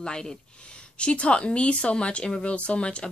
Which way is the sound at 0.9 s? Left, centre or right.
Left.